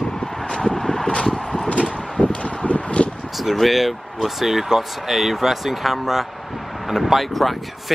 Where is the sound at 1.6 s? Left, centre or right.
Left.